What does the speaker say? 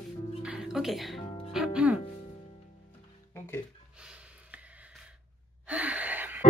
Ok. Ok.